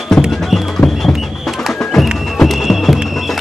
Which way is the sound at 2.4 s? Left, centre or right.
Centre.